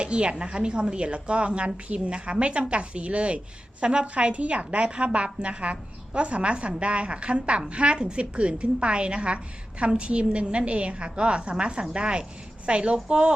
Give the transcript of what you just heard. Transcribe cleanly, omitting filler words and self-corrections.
ละเอียดนะคะ มีความละเอียดแล้วก็งานพิมพ์นะคะ ไม่จำกัดสีเลยสำหรับใครที่อยากได้ผ้าบัฟนะคะ ก็สามารถสั่งได้ค่ะ ขั้นต่ำ5-10 ผืนขึ้นไปนะคะทำทีมหนึ่งนั่นเองค่ะ ก็สามารถสั่งได้ใส่โลโก้